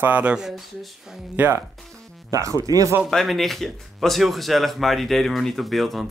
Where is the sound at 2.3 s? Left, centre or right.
Right.